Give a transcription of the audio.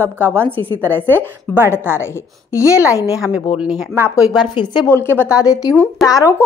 सबका वंश इसी तरह से बढ़ता रहे। ये लाइनें हमें बोलनी है। मैं आपको एक बार फिर से बोल के बता देती हूँ। तारों को।